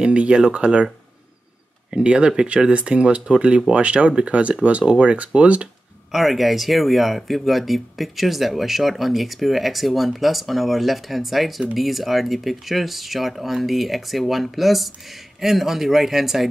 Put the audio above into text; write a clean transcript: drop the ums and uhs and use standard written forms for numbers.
In the yellow color. In the other picture, this thing was totally washed out because it was overexposed. Alright guys, here we are. We've got the pictures that were shot on the Xperia XA1 Plus on our left hand side. So these are the pictures shot on the XA1 Plus, and on the right hand side,